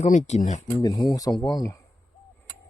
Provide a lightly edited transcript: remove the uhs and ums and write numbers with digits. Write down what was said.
ก็ไม่กินครับมันเป็นหูทรงว่องอยู่